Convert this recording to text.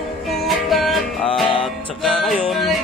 At saka ngayon,